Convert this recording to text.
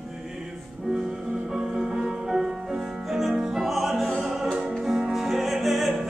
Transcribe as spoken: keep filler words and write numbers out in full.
Elle parle, qu'elle est.